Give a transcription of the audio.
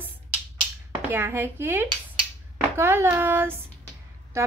क्या है kids? Colours. तो।